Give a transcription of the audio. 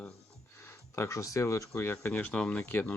Так що ссылочку я, звісно, вам не кину.